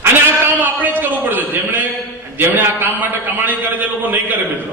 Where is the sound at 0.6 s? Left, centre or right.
Right.